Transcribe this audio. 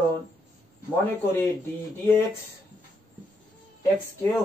মনে করি d dx x cube.